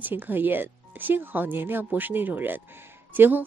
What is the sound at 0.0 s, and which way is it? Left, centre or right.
Speech, right.